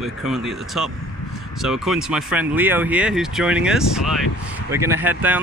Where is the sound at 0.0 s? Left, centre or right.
Centre.